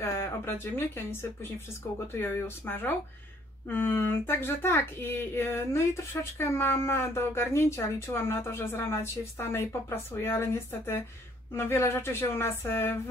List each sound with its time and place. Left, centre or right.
0.0 s speech: left